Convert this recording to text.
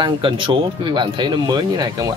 Cần số quý vị bạn thấy nó mới như này không ạ?